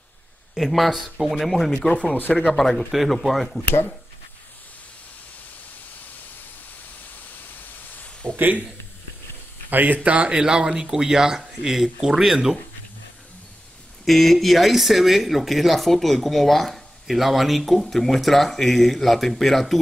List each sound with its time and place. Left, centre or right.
0.6 s speech: centre
1.9 s speech: left
2.5 s speech: centre
2.9 s speech: centre
7.5 s a sound: left
9.7 s speech: right; by 12.5 s centre
14.0 s speech: centre